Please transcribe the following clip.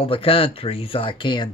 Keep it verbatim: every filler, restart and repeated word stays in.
The countries I can.